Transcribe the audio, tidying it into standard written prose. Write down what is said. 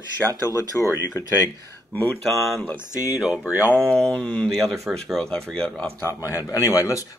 Chateau Latour. You could take Mouton, Lafite, Haut-Brion, the other first growth, I forget off the top of my head. But anyway,